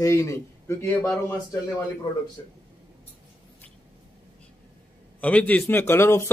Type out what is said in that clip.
है ही नहीं, क्योंकि ये 12 मास चलने वाली प्रोडक्ट्स है। अमित जी, इसमें कलर ऑप्शन।